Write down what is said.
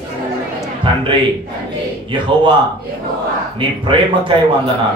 తండ్రి యెహోవా, నీ ప్రేమకై వందనాలు.